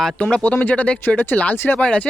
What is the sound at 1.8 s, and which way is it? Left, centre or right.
Speech, centre.